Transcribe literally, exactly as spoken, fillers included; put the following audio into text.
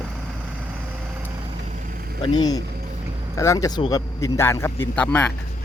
ตอนนี้ กำลังจะสู่กับดินดานครับ ดินตับมา